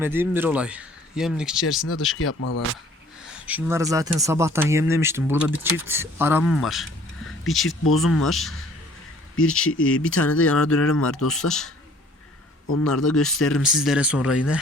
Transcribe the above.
Sevmediğim bir olay. Yemlik içerisinde dışkı yapmaları. Şunları zaten sabahtan yemlemiştim. Burada bir çift aramım var. Bir çift bozum var. Bir tane de yanar dönerim var dostlar. Onları da gösteririm sizlere sonra yine.